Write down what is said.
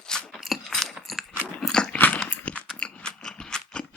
(no speech)